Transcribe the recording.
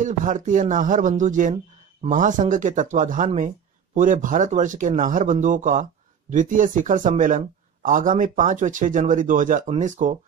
अखिल भारतीय नाहर बंधु जैन महासंघ के तत्वाधान में पूरे भारतवर्ष के नाहर बंधुओं का द्वितीय शिखर सम्मेलन आगामी 5 व 6 जनवरी 2019 को।